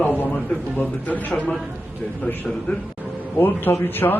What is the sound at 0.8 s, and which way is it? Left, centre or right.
Speech, left.